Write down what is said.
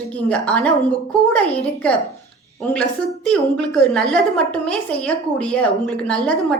இருக்கீங்க. ஆனால் உங்கள் கூட இருக்க, உங்களை சுற்றி உங்களுக்கு நல்லது மட்டுமே செய்யக்கூடிய, உங்களுக்கு நல்லது.